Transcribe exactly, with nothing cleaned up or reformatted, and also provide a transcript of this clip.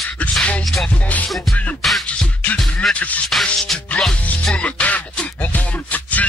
Expose my foes for being bitches, keeping niggas suspicious. Two Glocks full of ammo, my army fatigue.